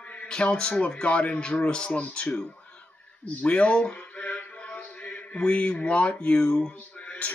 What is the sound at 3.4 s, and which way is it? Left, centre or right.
Speech, left.